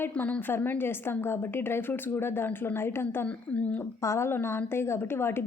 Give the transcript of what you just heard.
మనం ఫెర్మెంట్ చేస్తాం కాబట్టి డ్రై ఫ్రూట్స్ కూడా దాంట్లో నైట్ అంతా పాలలో నానతాయి కాబట్టి వాటి.